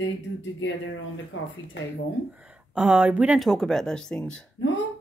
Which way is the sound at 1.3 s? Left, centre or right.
Left.